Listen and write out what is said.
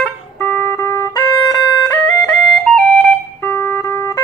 (no speech)